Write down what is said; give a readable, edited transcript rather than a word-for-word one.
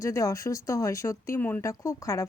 যদি অসুস্থ হয় সত্যি মনটা খুব খারাপ।